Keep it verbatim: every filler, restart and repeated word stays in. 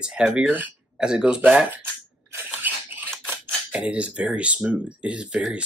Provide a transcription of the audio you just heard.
It's heavier as it goes back, and it is very smooth. It is very